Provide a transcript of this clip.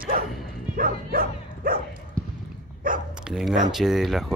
El enganche de la